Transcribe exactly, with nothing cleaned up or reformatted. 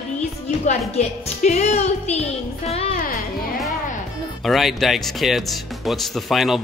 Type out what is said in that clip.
Ladies, you gotta get two things, huh? Yeah. All right, Dykes kids, what's the final